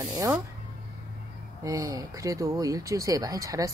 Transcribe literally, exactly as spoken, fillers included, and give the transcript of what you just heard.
네요. 네, 그래도 일주일 새에 많이 자랐어요.